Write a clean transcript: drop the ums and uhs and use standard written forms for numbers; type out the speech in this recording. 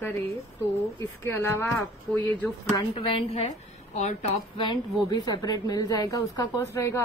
करें तो इसके अलावा आपको ये जो फ्रंट वेंट है और टॉप वेंट वो भी सेपरेट मिल जाएगा। उसका कॉस्ट रहेगा।